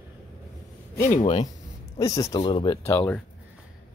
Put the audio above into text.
Anyway, it's just a little bit taller.